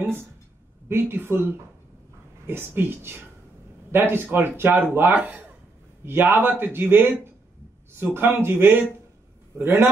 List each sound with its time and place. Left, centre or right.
0.0 s a woman's voice: right